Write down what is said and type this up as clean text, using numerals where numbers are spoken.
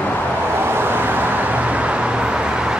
(no speech)